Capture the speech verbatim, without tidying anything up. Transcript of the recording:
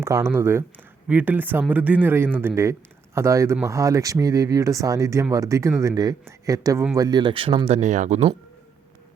കാണുന്നത് വീട്ടിൽ സമൃദ്ധി നിറയുന്നതിന്റെ, അതായത് മഹാലക്ഷ്മി ദേവിയുടെ സാന്നിധ്യം വർദ്ധിക്കുന്നതിന്റെ ഏറ്റവും വലിയ ലക്ഷണം തന്നെയാകുന്നു.